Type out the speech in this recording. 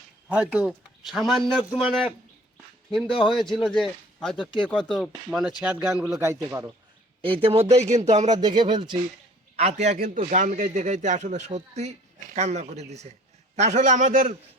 হয়তো সামান্য একটু মানে থিম দেওয়া হয়েছিল যে হয়তো কে কত মানে স্যাড গানগুলো গাইতে পারো। এইতে মধ্যেই কিন্তু আমরা দেখে ফেলছি আতিয়া কিন্তু গান গাইতে গাইতে আসলে সত্যি কান্না করে দিছে। তা আসলে আমাদের।